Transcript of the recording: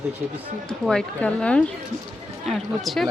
দেখিয়ে দিচ্ছি। White colour আর হচ্ছে।